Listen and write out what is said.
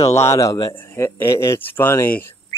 A lot of it. It's funny.